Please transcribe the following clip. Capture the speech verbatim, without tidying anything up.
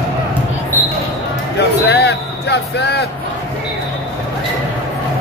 Good job, Seth. Good job, Seth.